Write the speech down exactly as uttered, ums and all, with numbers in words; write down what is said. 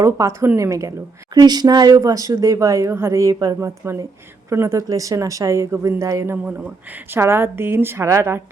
পাথর নেমে গেল। কৃষ্ণায় বাসুদেবায় হরে পরমাত্মনে প্রণত ক্লেশ নাশায় গোবিন্দায় নমো নমঃ। সারা দিন সারা রাত।